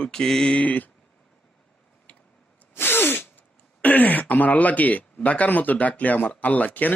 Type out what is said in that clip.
কে? আমার আল্লাহকে ডাকার মতো ডাকলে আমার আল্লাহ কেন?